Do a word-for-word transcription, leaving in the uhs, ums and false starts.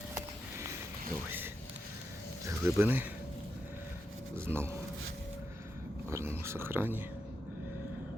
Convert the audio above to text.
І ось з глибини знов в гарному сохрані.